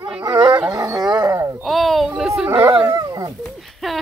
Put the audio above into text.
Oh, listen to him.